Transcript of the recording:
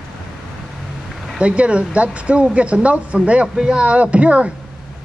That school gets a note from the FBI up here.